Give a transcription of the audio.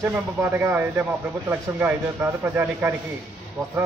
సంక్షేమ బాటగా ఏదో మా ప్రభుత్వ లక్ష్యంగా ఏదో పేద ప్రజానీకానికి వస్త్రాలు.